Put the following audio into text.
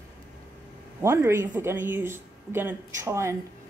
Wondering if we're going to try and